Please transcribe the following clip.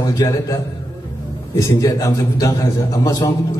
Wal jaaladhaa isin jedha. Dhaamsa guddaan kana ammas waan.